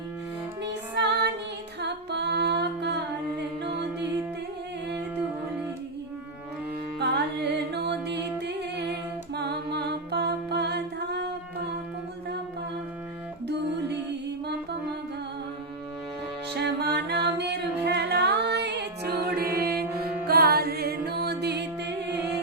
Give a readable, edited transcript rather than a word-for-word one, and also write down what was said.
নিশানি ধাপা কাল নদীতে দুলি, কাল নদীতে মামা পাপা ধাপা কোমল ধাপা দুলি মাপা মাগা। শ্যামা নামের ভেলায় চড়ে কাল নদীতে।